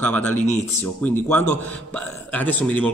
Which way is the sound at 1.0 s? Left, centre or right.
Centre.